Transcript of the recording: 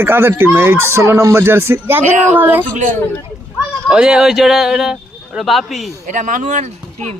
কাদের team এই 16 নম্বর jersey? যাদের হবে। ওই যে ওটা বাপি। এটা মানুয়ার টিম।